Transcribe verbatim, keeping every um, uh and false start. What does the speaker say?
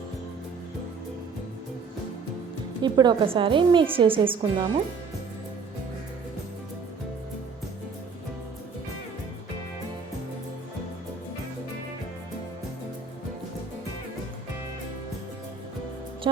ఇప్పుడు ఒకసారి మిక్స్ చేసేసుకుందాము.